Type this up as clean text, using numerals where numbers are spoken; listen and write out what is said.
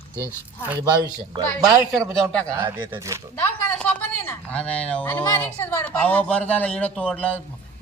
300 म्हणजे 2200. 2200 रुपये देऊन टाका. हा, देतो देतो. दवाखाना सोपा नाही ना. हा, नाही ना हो. आणि माझ्या रिक्षात भाडं 50. अहो, बरं झालं इकडं तोडलं.